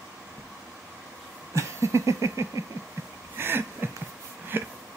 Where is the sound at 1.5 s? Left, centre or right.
Right.